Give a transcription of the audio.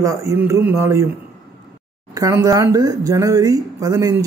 இன்றும் நாளையும். கடந்த ஆண்டு ஜனவரி 15.